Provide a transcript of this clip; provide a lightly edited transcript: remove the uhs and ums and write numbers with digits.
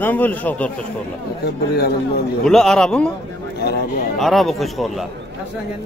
Bo'ldi shoxdor qo'chqorlar. Aka 1,5dan. Bular arabimi? Arabi. Arabi qo'chqorlar.